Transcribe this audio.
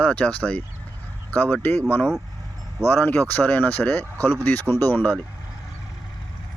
చేస్తాయి. కాబట్టి మనం వారానికి ఒకసారి అయినా సరే కలుపు తీసుకుంటూ ఉండాలి.